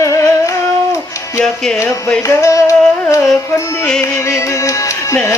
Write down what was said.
ว อย่าเก็บไว้เด้อคนดี แน